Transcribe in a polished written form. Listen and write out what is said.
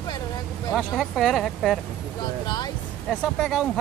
Recupera, né? Recupera, Eu acho que recupera, recupera. Lá atrás. É só pegar um.